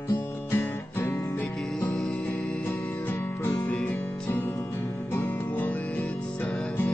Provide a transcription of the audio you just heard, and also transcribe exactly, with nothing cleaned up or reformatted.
And make it a perfect team. One wallet size.